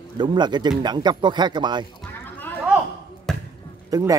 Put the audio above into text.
Đúng là cái chân đẳng cấp có khác các bạn ơi. Tấn.